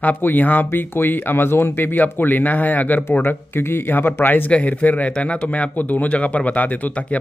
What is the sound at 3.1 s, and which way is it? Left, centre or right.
Speech, left.